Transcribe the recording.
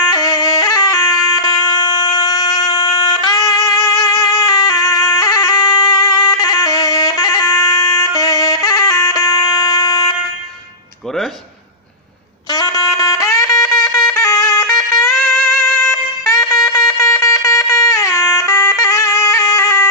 Chorus.